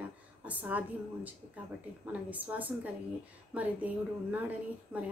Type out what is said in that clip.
అసాధ్యము అని చెప్పి. కాబట్టి మనం విశ్వాసం కలిగి మరి దేవుడు ఉన్నాడని మరి.